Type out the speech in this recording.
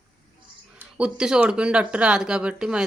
ఉత్తి సోడిపిండి అట్టు రాదు కాబట్టి.